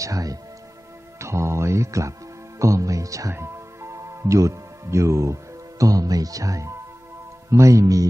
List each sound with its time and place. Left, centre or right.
0.0 s speech: right
1.2 s speech: right
3.3 s music: right
5.8 s speech: right